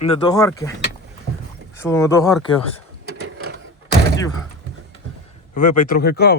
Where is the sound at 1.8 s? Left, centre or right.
Centre.